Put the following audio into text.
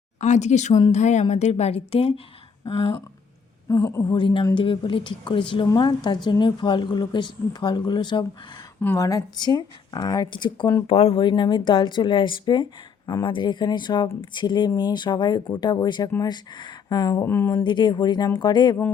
আজকে সন্ধ্যায় আমাদের বাড়িতে হরিনাম দেবে বলে ঠিক করেছিল মা, তার জন্য ফলগুলো সব বানাচ্ছে। আর কিছুক্ষণ পর হরিনামের দল চলে আসবে। আমাদের এখানে সব ছেলে মেয়ে সবাই গোটা বৈশাখ মাস মন্দিরে হরিনাম করে এবং।